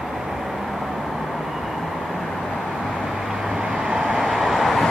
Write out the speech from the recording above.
(no speech)